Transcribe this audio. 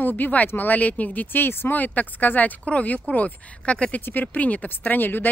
Убивать малолетних детей, смоет, так сказать, кровью кровь, как это теперь принято в стране.